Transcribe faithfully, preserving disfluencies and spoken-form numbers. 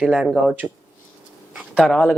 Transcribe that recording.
Land కావచ్చు, తరాలుగా.